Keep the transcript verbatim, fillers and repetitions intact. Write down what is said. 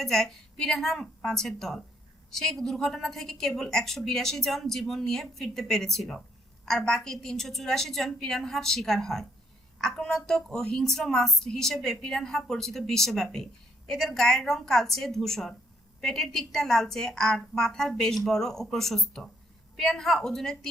যায় পিরানহা মাছের দল। সেই দুর্ঘটনা থেকে কেবল একশো বিরাশি জন জীবন নিয়ে ফিরতে পেরেছিল, আর বাকি তিনশো চুরাশি জন পিরানহার শিকার হয়। আক্রমণাত্মক ও হিংস্র মাছ হিসেবে পিরানহা পরিচিত বিশ্বব্যাপী। এদের গায়ের রং কালচে ধূসর, পেটের দিকটা লালচে আর মাথার বেশ বড় ও প্রশস্ত। পিরানহা ওজনে।